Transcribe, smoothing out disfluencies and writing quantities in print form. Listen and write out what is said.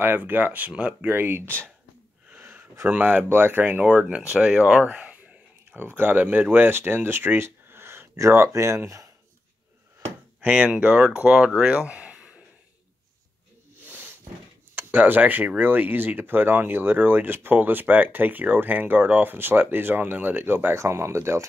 I have got some upgrades for my Black Rain Ordnance AR. I've got a Midwest Industries drop-in handguard quadrail. That was actually really easy to put on. You literally just pull this back, take your old handguard off, and slap these on, then let it go back home on the Delta